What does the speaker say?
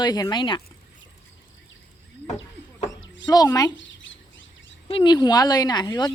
ยเห็นไหมเนี่ย โล่งไหม ไม่มีหัวเลยน่ะรถ